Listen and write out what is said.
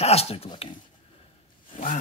Fantastic looking. Wow.